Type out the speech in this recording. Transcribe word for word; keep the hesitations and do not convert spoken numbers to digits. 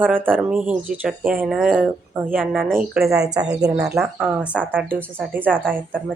खरं तर मी ही जी चटणी आहे ना, यांना ना इकडे जायचं आहे गिरनारला, सात आठ दिवसासाठी जात आहेत, तर मग.